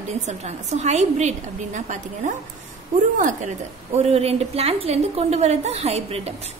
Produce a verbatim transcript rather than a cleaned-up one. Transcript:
அப்படின்னு சொல்கிறாங்க. So hybrid அப்படின்னா பார்த்தீங்கன்னா உருவாக்குறது, ஒரு ரெண்டு பிளான்ட்லேருந்து கொண்டு வரது தான் ஹைப்ரிட்.